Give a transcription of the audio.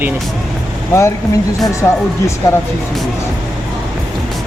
Linis. Ma-recommend you, sir, sa OG's Car Accessories.